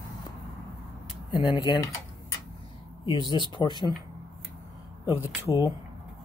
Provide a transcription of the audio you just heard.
And then again, use this portion of the tool.